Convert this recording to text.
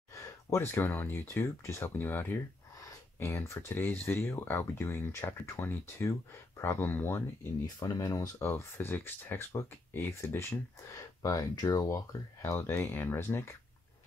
What is going on, YouTube? Just helping you out here. And for today's video, I'll be doing Chapter 22, Problem 1 in the Fundamentals of Physics textbook, 8th edition, by Gerald Walker, Halliday, and Resnick.